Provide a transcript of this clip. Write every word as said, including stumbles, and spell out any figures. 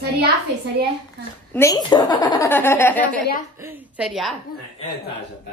Série A, Fê, Série A. Nem. Série A? Série A? É, tá, já tá.